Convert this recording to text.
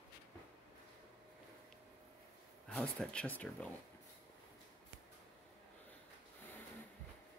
The house that Chester built.